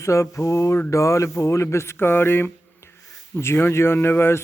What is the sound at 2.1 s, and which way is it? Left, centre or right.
Speech, left.